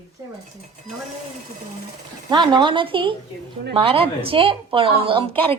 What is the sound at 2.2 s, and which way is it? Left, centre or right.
A woman's voice, centre.